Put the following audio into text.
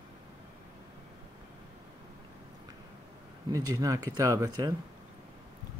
نجي هنا كتابة.